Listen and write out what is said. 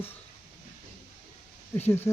HSL.